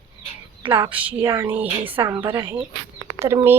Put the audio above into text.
लापशी आणि हे सांबर आहे. तर मी.